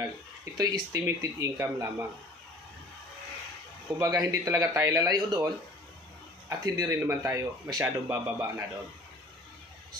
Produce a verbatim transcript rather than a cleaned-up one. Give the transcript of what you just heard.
Ito'y estimated income lamang. Kumbaga, hindi talaga tayo lalayo doon at hindi rin naman tayo masyadong bababa na doon.